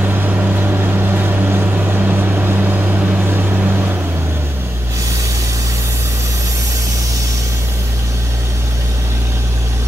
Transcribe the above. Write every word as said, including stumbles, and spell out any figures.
(no speech)